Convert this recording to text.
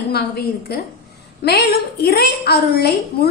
அதிகமாகவே இருக்கு. மேலும் இறை அருளை முழு